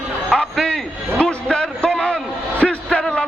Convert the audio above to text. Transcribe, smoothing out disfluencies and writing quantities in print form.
আপনি দুষ্টের দমন, শিষ্টের।